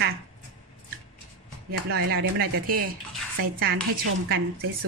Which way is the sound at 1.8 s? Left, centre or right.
Right.